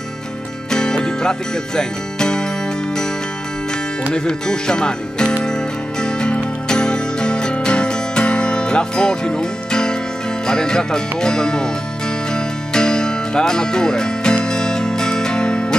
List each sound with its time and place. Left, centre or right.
0.7 s music: centre
4.1 s music: centre
10.4 s speech: centre
12.7 s music: centre